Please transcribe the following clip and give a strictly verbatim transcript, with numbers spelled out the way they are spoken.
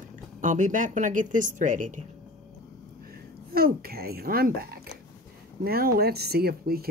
I'll be back when I get this threaded. Okay, I'm back. Now let's see if we can.